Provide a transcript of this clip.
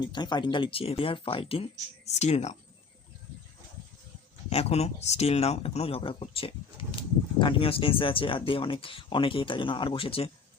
আমি ফাইটিংটা লিখছি, They are fighting still now. এখনও, স্টিল now, এখনও ঝগড়া করছে। কন্টিনিউয়াস টেন্সে আছে, আর দে অনেক, অনেকেই, তাই জন্য আর বসেছে।